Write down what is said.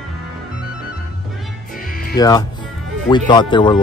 Yeah, we thought they were